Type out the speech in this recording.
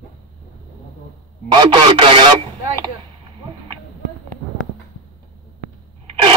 Мотор, камера. Да, идет.